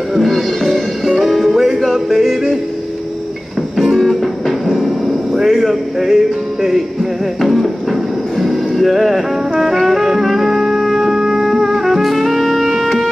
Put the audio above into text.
You wake up, baby. Wake up, baby. Yeah.